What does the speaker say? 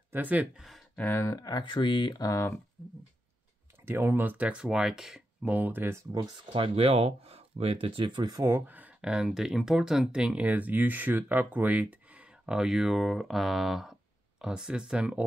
That's it. And actually, the almost DeX-like mode works quite well with the Z Flip 4. And the important thing is you should upgrade your system.